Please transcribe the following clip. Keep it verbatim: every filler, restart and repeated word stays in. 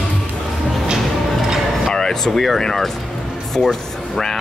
All right, so we are in our fourth round.